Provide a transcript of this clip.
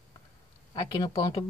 Aqui no ponto